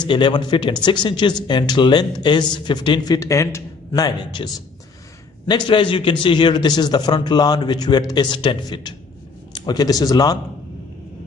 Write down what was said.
11 feet and 6 inches and length is 15 feet and 9 inches. Next guys, you can see here this is the front lawn which width is 10 feet. Okay, this is lawn.